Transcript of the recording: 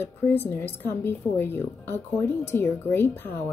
The prisoners come before you. According to your great power.